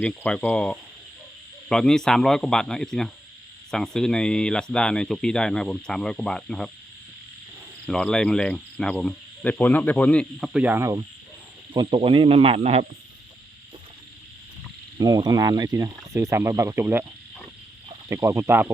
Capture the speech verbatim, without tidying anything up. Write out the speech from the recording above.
เลี้ยงควายก็ หลอดนี้สามร้อยกว่าบาทนะ FC นะ สั่งซื้อใน Lazada ใน Shopee ได้นะครับผมสามร้อยกว่าบาทนะครับ หลอดไล่แมลงนะครับผมได้ผลครับได้ผลนี่ครับตัวอย่างนะครับผม ฝนตกวันนี้มันหมาดนะครับ โง่ตั้งนานนะ FC นะซื้อสามร้อยบาทก็จบแล้ว แต่ก่อนคุณตาผม